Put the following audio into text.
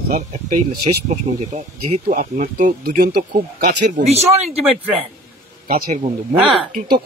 Sir, একটাই শেষ প্রশ্ন, যেটা যেহেতু আপনার তো দুজন তো খুব কাছের বন্ধু, ভীষণ ইন্টিমেট ফ্রেন্ড, কাছের বন্ধু, একটু তো।